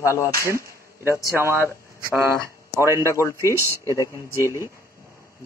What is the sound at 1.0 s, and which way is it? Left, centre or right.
Speech, right.